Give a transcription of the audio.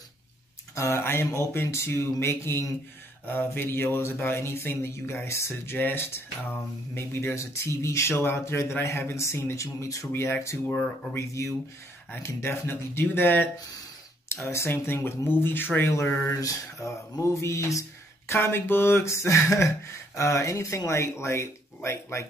I am open to making videos about anything that you guys suggest. Maybe there's a TV show out there that I haven't seen that you want me to react to or review. I can definitely do that. Same thing with movie trailers, movies, comic books, anything like